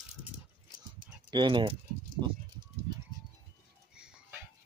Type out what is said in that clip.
Get in there.